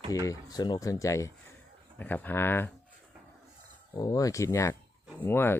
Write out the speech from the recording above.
ที่สนอกสนใจ นะครับหา โอ้ยคิดยากงัว